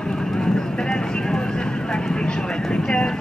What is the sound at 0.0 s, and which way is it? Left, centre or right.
Horse, centre.